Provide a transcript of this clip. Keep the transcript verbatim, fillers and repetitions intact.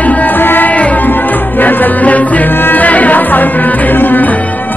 الخير يا بلدنا يا حبيبنا.